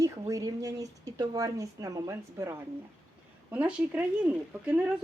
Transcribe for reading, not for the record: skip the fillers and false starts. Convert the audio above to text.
Їх вирівняність і товарність на момент збирання. У нашій країні поки не